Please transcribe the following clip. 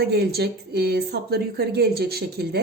Gelecek, sapları yukarı gelecek şekilde.